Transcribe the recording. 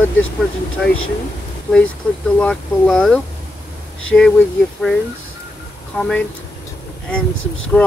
This presentation, please click the like below, share with your friends, comment and subscribe.